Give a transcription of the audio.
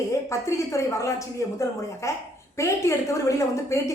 பத்திரிகை துறை வரலாற்றிலேயே முதல் முறையாக பேட்டி எடுத்தவர் வெளியில வந்து பேட்டி.